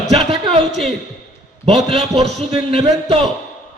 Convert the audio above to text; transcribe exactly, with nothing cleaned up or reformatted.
লজ্জা থাকা উচিত। বদলা পরশুদিন নেবেন তো?